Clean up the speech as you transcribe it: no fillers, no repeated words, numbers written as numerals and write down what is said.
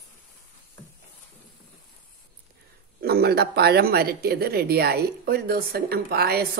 നമ്മളുടെ പഴം വരട്ടിയത് റെഡിയായി. ഒരു ദിവസം ഞാൻ പായസം.